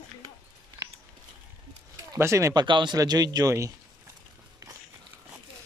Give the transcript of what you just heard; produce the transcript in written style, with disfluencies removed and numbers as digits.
Basi na pagkaon sila Joy Joy.